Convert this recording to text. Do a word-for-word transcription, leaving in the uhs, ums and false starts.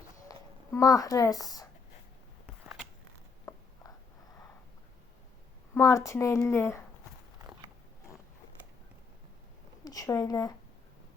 Mahrez. Martinelli. Şöyle.